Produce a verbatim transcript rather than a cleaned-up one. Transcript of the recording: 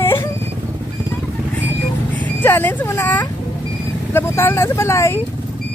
Challenge mo na ah. Labutal na sa balay.